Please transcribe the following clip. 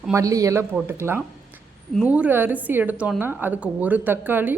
மல்லி இலை போட்டுக்கலாம். 100 அரிசி எடுத்தோன்னா அதுக்கு ஒரு தக்காளி,